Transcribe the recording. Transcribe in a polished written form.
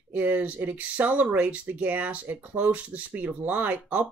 is it accelerates the gas at close to the speed of light.